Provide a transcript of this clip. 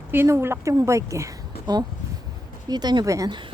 Tinulak yung bike eh. Oh. Kita nyo ba yan?